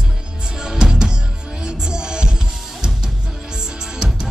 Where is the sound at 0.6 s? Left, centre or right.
Right.